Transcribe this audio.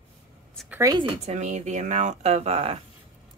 It's crazy to me the amount of